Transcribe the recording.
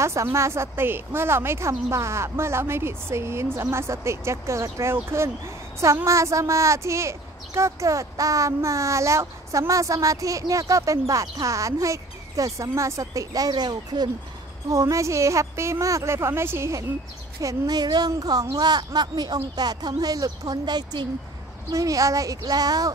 สัมมาสติเมื่อเราไม่ทำบาปเมื่อเราไม่ผิดศีลสัมมาสติจะเกิดเร็วขึ้นสัมมาสมาธิก็เกิดตามมาแล้วสัมมาสมาธิเนี่ยก็เป็นบาทฐานให้เกิดสัมมาสติได้เร็วขึ้นโหแม่ชี happy มากเลยเพราะแม่ชีเห็นในเรื่องของว่ามรรคมีองค์แปดทำให้หลุดพ้นได้จริง ไม่มีอะไรอีกแล้ว